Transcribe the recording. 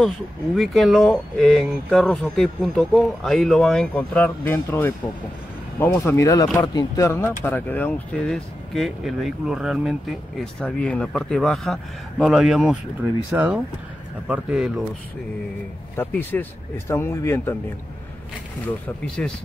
Ubíquenlo en carrosok.com, ahí lo van a encontrar dentro de poco. Vamos a mirar la parte interna para que vean ustedes que el vehículo realmente está bien. La parte baja no lo habíamos revisado. La parte de los tapices está muy bien también. Los tapices.